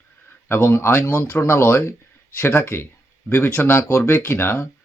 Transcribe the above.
এবং আইন মন্ত্রণালয় সেটাকে বিবেচনা করবে কিনা।